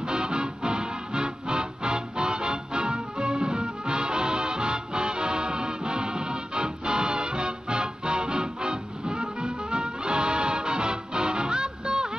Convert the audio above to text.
I'm so